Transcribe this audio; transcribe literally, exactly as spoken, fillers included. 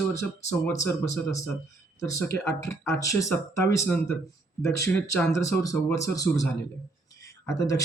वर्ष संवत्सर बसत असतात. तर शके आठ आठशे सत्तावीस नंतर दक्षिणेत चांद्रसौर संवत्सर सुरू झालेले आहे. आता दक्षिण.